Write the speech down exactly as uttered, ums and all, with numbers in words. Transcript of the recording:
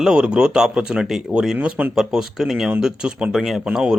நல்ல ஒரு growth opportunity, ஒரு இன்வெஸ்ட்மெண்ட் பர்பஸ்க்கு நீங்கள் வந்து சூஸ் பண்ணுறீங்க அப்படின்னா ஒரு.